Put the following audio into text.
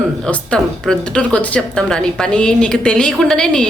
వస్తాం, ప్రొద్దుటూరుకు వచ్చి చెప్తాం రా నీ పని. నీకు తెలియకుండానే నీ.